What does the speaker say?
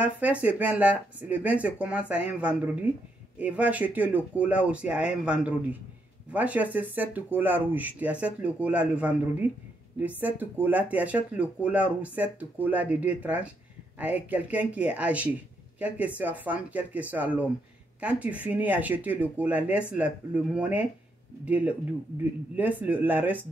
Fais ce bain-là, le bain se commence à un vendredi et va acheter le cola aussi à un vendredi. Va chercher 7 colas rouges. Tu achètes le cola le vendredi. Le 7 cola, tu achètes le cola rouge, 7 colas de deux tranches à quelqu'un qui est âgé, quelle que soit femme, quel que soit l'homme. Quand tu finis d'acheter le cola, laisse le monnaie, laisse la reste.